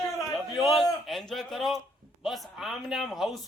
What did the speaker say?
Love you all, enjoy કરો. બસ આમ ને આમ હાઉસ.